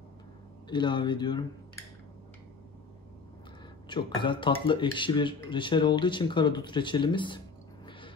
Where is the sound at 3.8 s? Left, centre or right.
Centre.